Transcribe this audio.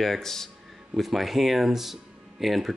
With my hands and